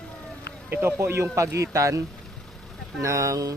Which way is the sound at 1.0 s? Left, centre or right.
Right.